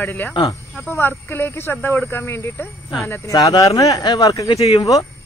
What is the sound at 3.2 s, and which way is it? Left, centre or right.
Speech, left.